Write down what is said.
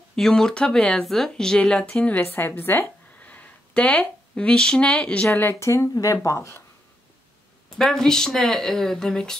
Yumurta beyazı, jelatin ve sebze. D. Vişne, jelatin ve bal. Ben vişne demek.